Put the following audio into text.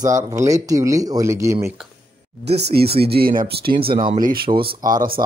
are relatively oligemic. This ECG in Epstein's anomaly shows RS